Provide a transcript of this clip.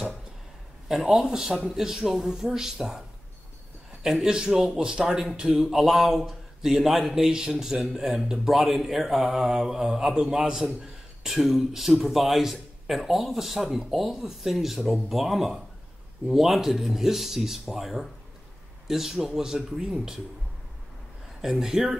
And all of a sudden, Israel reversed that. And Israel was starting to allow the United Nations and brought in Abu Mazen to supervise. And all of a sudden, all the things that Obama wanted in his ceasefire, Israel was agreeing to. And here